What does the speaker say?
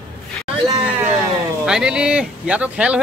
Finally ইয়াতো খেল।